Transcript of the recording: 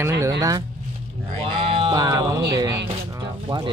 Năng lượng ta. Ba bóng đèn quá.